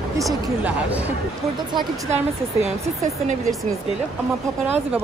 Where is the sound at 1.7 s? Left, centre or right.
Centre.